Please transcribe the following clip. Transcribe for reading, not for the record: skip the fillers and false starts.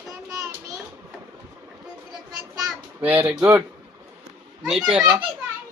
Very good. నీ పేర్రా?